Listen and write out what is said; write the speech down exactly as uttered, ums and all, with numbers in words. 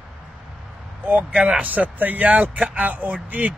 Oo ganacsatayaal ka ah oo dhiig.